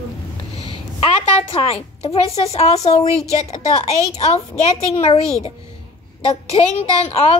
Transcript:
At that time, the princess also reached the age of getting married. The king then